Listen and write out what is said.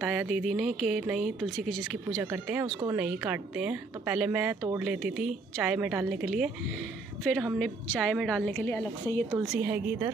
बताया दीदी ने कि नहीं, तुलसी की जिसकी पूजा करते हैं उसको नहीं काटते हैं। तो पहले मैं तोड़ लेती थी चाय में डालने के लिए, फिर हमने चाय में डालने के लिए अलग से ये तुलसी हैगी इधर।